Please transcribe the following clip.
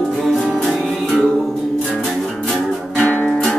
Rodeo.